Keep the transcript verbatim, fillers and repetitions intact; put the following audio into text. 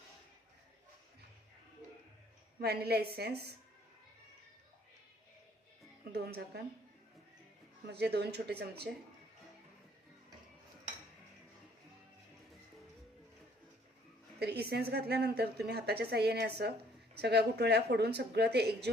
Vanilla essence दोन झाकण म्हणजे दोन छोटे चमचे. तर इसेन्स घातल्यानंतर तुम्ही हाताच्या साहाय्याने असं सगळ्या गुठळ्या फोडून सगळं ते एकजीव.